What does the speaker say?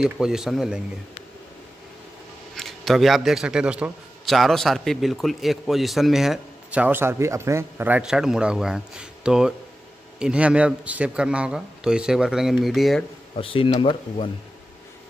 ये पोजीशन में लेंगे। तो अभी आप देख सकते हैं दोस्तों, चारों शार्पी बिल्कुल एक पोजीशन में है, चारों शार्पी अपने राइट साइड मुड़ा हुआ है। तो इन्हें हमें अब सेव करना होगा। तो इसे एक बार करेंगे मीडिया एड और सीन नंबर 1।